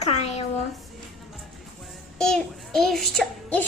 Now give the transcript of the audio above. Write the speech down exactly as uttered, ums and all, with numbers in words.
Кайло. І, і, що, і